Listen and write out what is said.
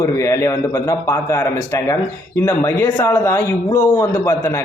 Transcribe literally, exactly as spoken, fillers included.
ஒரு வேலையை வந்து பார்த்தீங்கன்னா பார்க்க ஆரம்பிச்சிட்டாங்க. இந்த மகேஷால தான் இவ்வளவும் வந்து பார்த்தோன்னா.